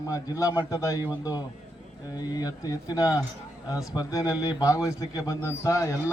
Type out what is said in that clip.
ನಮ್ಮ ಜಿಲ್ಲಾ ಮಟ್ಟದ ಈ ಒಂದು ಈ ಎತ್ತಿನ ಸ್ಪರ್ಧೆಯಲ್ಲಿ ಭಾಗವಹಿಸಲಿಕ್ಕೆ ಬಂದಂತ ಎಲ್ಲ.